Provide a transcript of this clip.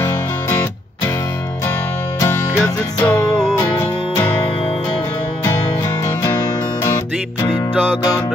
'Cause it's so deeply dug under.